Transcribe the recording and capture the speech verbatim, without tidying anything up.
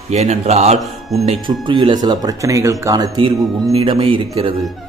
ஏனென்றால் உன்னை சுற்றியுள்ள சில பிரச்சனைகளுக்கான தீர்வு உன்னிடமே இருக்கிறது.